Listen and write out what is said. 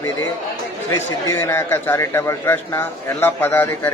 ಬೀದಿ ಶ್ರೀ ಸಿದ್ಧಿವಿನಾಯಕ ಚಾರಿಟಬಲ್ ಟ್ರಸ್ಟ್ನ ಎಲ್ಲ ಪದಾಧಿಕಾರಿ.